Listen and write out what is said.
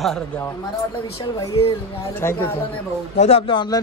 अरे देवा. मला वाटलं विशाल भाई येईल, यायला Thank you. आला नाही भाऊ. दादा, आपले ऑनलाईन.